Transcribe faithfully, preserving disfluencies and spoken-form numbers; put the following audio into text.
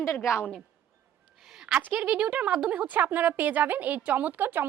গাউনে। আজকের ভিডিওটার মাধ্যমে হচ্ছে আপনারা পেয়ে যাবেন এই চমৎকার।